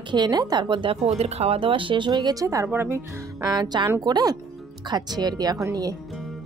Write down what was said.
খেয়ে নেয়। তারপর দেখো ওদের খাওয়া দাওয়া শেষ হয়ে গেছে, তারপর আমি চান করে খাচ্ছি আর কি এখন নিয়ে।